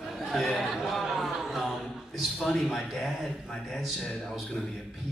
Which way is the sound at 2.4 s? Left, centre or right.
Centre.